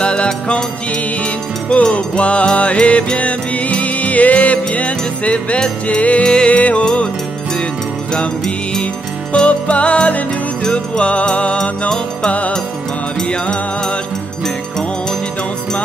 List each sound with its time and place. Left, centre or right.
0.0 s music: left
6.2 s music: left
6.5 s music: left
9.3 s music: left
13.2 s music: left
14.4 s music: centre